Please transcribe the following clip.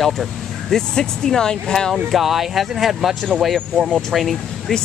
Shelter. This 69-pound guy hasn't had much in the way of formal training, but he's